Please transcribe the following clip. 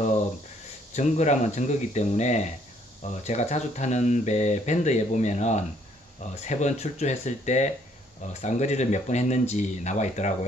정거라면 정거기 때문에 제가 자주 타는 배 밴드에 보면은 3번 출조했을 때 쌍거리를 몇 번 했는지 나와 있더라고요.